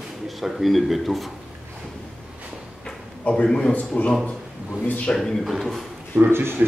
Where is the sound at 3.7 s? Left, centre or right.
Left.